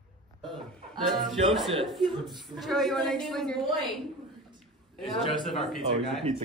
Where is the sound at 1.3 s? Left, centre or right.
Centre.